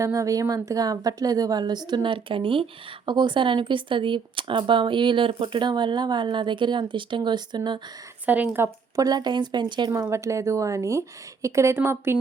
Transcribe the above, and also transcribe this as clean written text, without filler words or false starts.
అవేం అంతగా అవ్వట్లేదు వాళ్ళు వస్తున్నారు కానీ ఒక్కొక్కసారి అనిపిస్తుంది, అబ్బా వీళ్ళు పుట్టడం వల్ల వాళ్ళు నా దగ్గరికి అంత ఇష్టంగా వస్తున్నా సరే ఇంక అప్పుడులా టైం స్పెండ్ చేయడం అవ్వట్లేదు అని. ఇక్కడైతే మా పిన్ని.